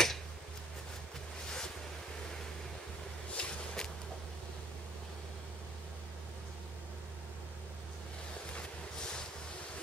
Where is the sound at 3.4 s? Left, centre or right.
Centre.